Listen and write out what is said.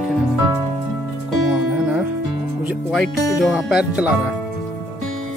कौन है ना, व्हाइट जो पैर चला रहा है।